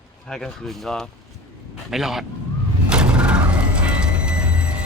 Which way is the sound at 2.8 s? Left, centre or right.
Centre.